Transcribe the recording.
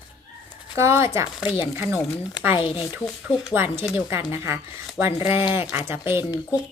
ก็จะเปลี่ยนขนมไปในทุกๆวันเช่นเดียวกันนะคะ วันแรกอาจจะเป็นคุก